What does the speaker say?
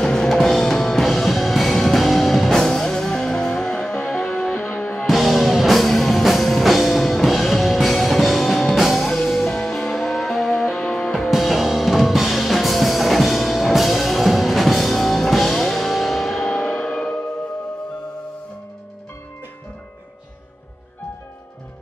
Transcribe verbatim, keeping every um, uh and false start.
(no speech)